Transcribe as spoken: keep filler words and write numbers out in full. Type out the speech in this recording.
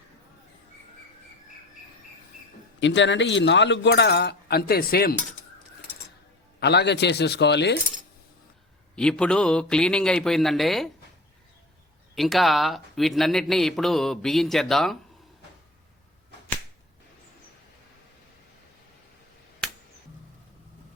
ఇంతేనండి. ఈ నాలుగు కూడా అంతే సేమ్ అలాగే చేసేసుకోవాలి. ఇప్పుడు క్లీనింగ్ అయిపోయిందండి. ఇంకా వీటినన్నిటినీ ఇప్పుడు బిగించేద్దాం.